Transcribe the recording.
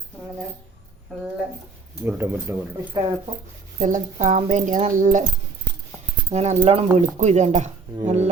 അങ്ങനെ നല്ല ഉരുട്ട ഉരുട്ട ഉരുട്ട. ഇഷ്ടമായപ്പോൾ ഇതെല്ലാം താമ്പേന്റെ നല്ല അങ്ങനെ നല്ലോണം വെളുക്കും. ഇത് കണ്ട നല്ല.